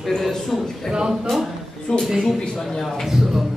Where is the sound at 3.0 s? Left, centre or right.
Centre.